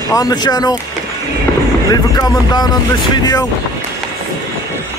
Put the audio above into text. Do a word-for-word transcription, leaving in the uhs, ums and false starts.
On the channel. Leave a comment down on this video.